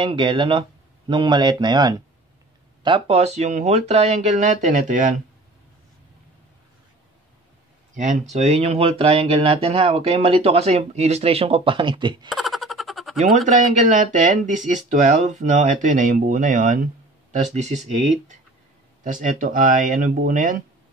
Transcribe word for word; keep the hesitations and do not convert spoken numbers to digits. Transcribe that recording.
Triangle, ano, nung maliit na yon. Tapos, yung whole triangle natin, ito yan. Yan. So, yun yung whole triangle natin, ha. Huwag kayong malito kasi yung illustration ko pangit eh. Yung whole triangle natin, this is twelve, no? Ito yun na, yung buo na yon. Tapos, this is eight. Tapos, ito ay, ano buo na yan?